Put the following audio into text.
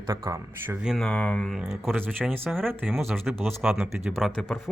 Така, що він курить звичайні сигарети, йому завжди було складно підібрати парфум.